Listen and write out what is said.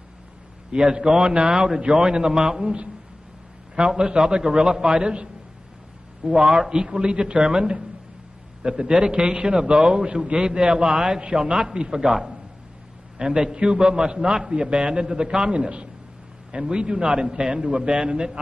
He has gone now to join in the mountains countless other guerrilla fighters who are equally determined that the dedication of those who gave their lives shall not be forgotten and that Cuba must not be abandoned to the communists. And we do not intend to abandon it.